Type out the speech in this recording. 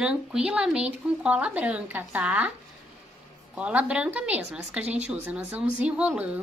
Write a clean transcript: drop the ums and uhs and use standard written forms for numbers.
Tranquilamente com cola branca, tá? Cola branca mesmo, essa que a gente usa. Nós vamos enrolando.